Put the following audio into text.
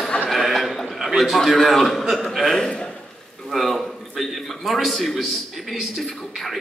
I mean, What'd you do now? Eh? Well, Morrissey was, I mean, he's a difficult character.